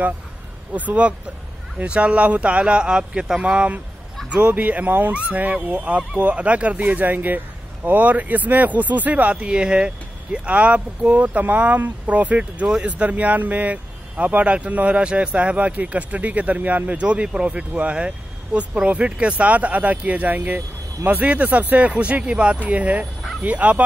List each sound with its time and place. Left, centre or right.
0.7 s speech: right